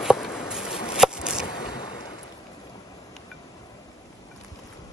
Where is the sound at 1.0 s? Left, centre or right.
Centre.